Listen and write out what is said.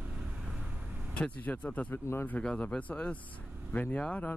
Teste ich jetzt, ob das mit dem neuen Vergaser besser ist. Wenn ja, dann